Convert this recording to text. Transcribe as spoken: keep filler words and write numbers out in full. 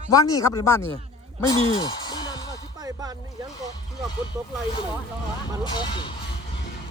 ว่างนี่ครับในบ้านนี่ไม่มี มื้อนั้นว่าสิไปบ้านนี่ยังก็ที่ว่าฝนตกไหลมื้อนั้นบ้านละออกนี่